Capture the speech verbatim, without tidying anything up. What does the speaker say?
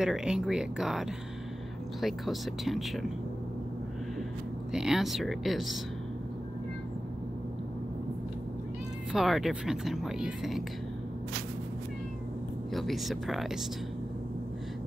That are angry at God, pay close attention. The answer is far different than what you think. You'll be surprised.